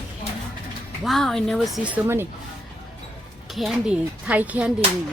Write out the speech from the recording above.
Wow, I never see so many candy, Thai candy.